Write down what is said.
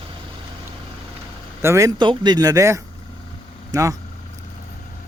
ตะเว็นตกดินแล้วเด้ เนาะ